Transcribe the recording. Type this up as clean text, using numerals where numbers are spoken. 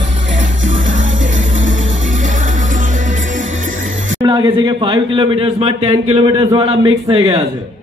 લાગે છે કે 5 કિલોમીટર્સમાં 10 કિલોમીટર્સ વાળા મિક્સ થઈ ગયા છે.